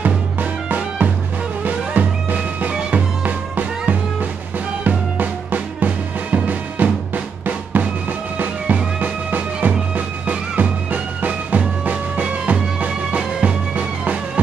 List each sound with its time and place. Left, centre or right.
0.0 s music: right
7.8 s drum: right
9.0 s music: right